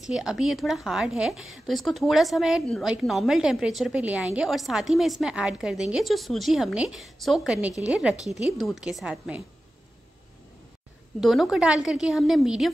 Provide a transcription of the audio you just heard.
इसलिए अभी ये थोड़ा हार्ड है, तो इसको थोड़ा सा मैं एक नॉर्मल टेम्परेचर पे ले आएंगे और साथ ही में इसमें ऐड कर देंगे जो सूजी हमने सोक करने के लिए रखी थी दूध के साथ में। दोनों को डाल करके हमने मीडियम